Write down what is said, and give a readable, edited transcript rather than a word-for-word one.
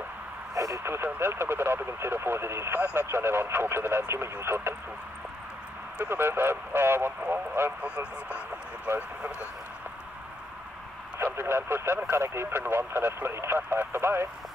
Helios 27 Delta, guten Abend, 04 Cities 5 knots, runway 14, clear to land, you may use Hotel 2. Clear to land, 14 and Hotel 2 approved, Flight 27 Delta. Sunsilk 947, connect apron 1 decimal 855, bye bye.